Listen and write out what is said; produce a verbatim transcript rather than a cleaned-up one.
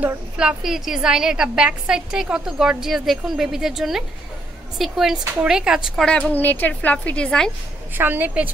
Fluffy ডিজাইনের এটা back সাইডটাই কত গর্জিয়াস দেখুন, বেবিদের জন্য সিকোয়েন্স করে কাজ করা এবং নেটের ফ্লাফি ডিজাইন, সামনে পেছনে।